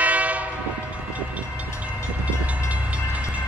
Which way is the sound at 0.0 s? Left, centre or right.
Right.